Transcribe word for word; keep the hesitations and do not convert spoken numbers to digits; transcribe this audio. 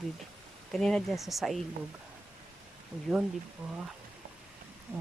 Kanina dyan sa sa ilog. O yun, di ba?